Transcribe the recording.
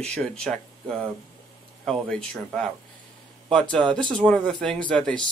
Should check Elevate Shrimp out. But this is one of the things that they